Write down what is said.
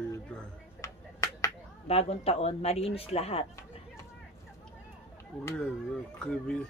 Bagong taon, malinis lahat. 俺首。